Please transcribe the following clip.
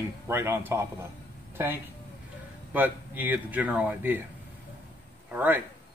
Right on top of the tank, but you get the general idea. All right.